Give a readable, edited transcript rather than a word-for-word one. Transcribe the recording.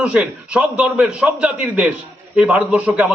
মানুষের, সব ধর্মের, সব জাতির দেশ। এই ভারতবর্ষকে।